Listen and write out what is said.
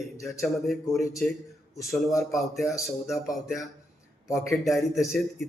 ज्याच्यामध्ये कोरे चेक, उसनवार पावत्या, सौदा पावत्या, पॉकेट डायरी तसेच.